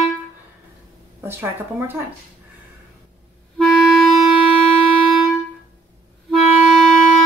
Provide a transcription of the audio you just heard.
Let's try a couple more times.